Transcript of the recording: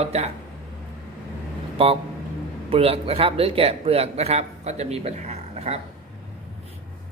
จะ ปอกเปลือกนะครับ หรือแกะเปลือกนะครับ ก็จะมีปัญหานะครับ